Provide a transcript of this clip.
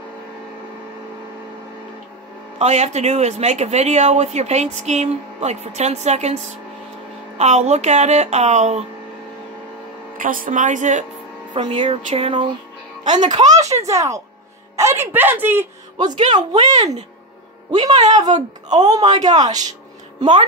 All you have to do is make a video with your paint scheme, like for 10 seconds. I'll look at it, I'll customize it from your channel. And the caution's out! Eddie Benzie was gonna win! We might have a, oh my gosh. Marty.